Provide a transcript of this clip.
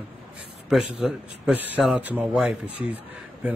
Special shout out to my wife, and she's been